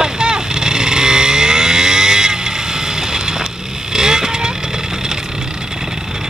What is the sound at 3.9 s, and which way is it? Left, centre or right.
Vehicle, centre.